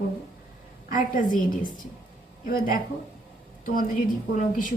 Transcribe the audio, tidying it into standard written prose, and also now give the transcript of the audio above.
করবো। আরেকটা জেড এসছে। এবার দেখো, তোমাদের যদি কোনো কিছু।